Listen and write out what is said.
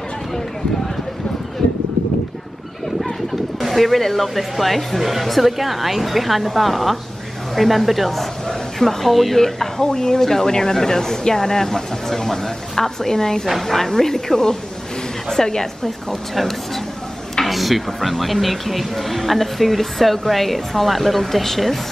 We really love this place. So the guy behind the bar remembered us from a whole year ago when he remembered us. Yeah, I know. My tattoo on my neck. Absolutely amazing. Like, really cool. So yeah, it's a place called Toast. Super friendly. In Newquay. And the food is so great. It's all like little dishes.